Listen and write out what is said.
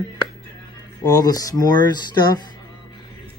All the s'mores stuff.